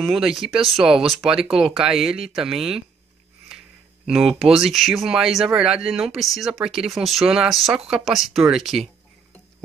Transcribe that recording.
Muda aqui, pessoal, você pode colocar ele também no positivo, mas na verdade ele não precisa porque ele funciona só com o capacitor aqui.